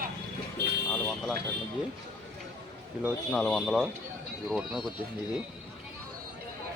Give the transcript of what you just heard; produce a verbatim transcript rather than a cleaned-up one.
నాలుగు వందలు అంటండి ఇది. కిలో వచ్చి నాలుగు వందలు. ఈ రోడ్డు మీదకి వచ్చేసింది ఇది.